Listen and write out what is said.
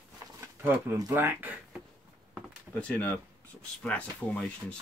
Purple and black, but in a sort of splatter formation.